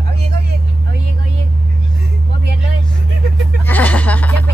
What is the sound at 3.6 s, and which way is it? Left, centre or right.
Music, centre.